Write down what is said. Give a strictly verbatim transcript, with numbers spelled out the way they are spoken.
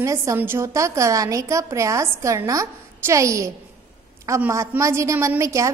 में समझौता कराने का प्रयास करना चाहिए। अब महात्मा जी ने मन में क्या